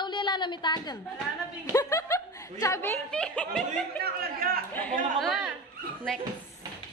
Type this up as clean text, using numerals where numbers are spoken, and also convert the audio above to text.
Uli, ala na mitagan. Wala na, Bing. Tsaka 20. Next.